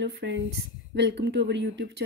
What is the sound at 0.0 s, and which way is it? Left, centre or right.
Speech, right.